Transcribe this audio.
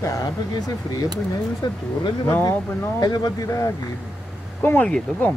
Ah, porque ese frío, pues no se aturra. No, pues no. Él le va a tirar aquí. ¿Cómo alguito? ¿Cómo?